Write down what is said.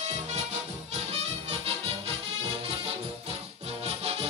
(no speech)